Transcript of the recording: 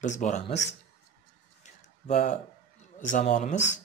Biz boramiz va zamonimiz.